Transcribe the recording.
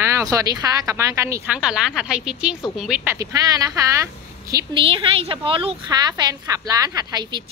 อ้าวสวัสดีค่ะ กลับมากันอีกครั้งกับร้านหทัยฟิชชิ่งสุขุมวิท 85 นะคะ คลิปนี้ให้เฉพาะลูกค้าแฟนคลับร้านหทัยฟิช